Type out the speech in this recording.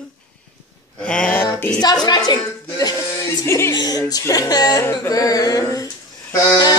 Happy Stop scratching. Birthday, dear Trevor.